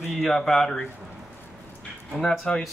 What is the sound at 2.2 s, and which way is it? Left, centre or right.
Speech, centre.